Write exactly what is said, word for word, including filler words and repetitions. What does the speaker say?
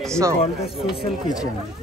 So, We call the social kitchen.